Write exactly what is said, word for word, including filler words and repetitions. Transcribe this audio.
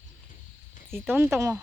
Chỉ tốn tông.